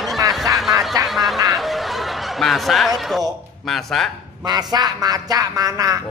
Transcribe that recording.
Masak, macak, mana. Masak, Wedok. Masak, Masak, macak, mana.